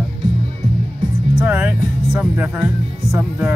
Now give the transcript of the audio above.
It's all right. Something different. Something to